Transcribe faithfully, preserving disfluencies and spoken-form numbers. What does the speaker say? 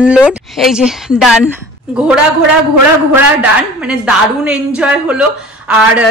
Load, এই যে ডান, ঘোরা ঘোরা ঘোরা ঘোরা ডান, মানে দারুণ এনজয় হলো। আর।